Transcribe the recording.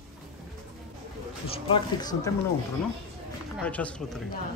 Deci, practic, suntem înăuntru, nu? Da. Aici sunt fluturi.